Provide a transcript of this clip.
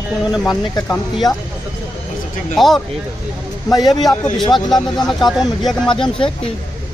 उन्होंने मानने का काम किया। और मैं ये भी आपको विश्वास दिलाना चाहता हूँ मीडिया के माध्यम से कि।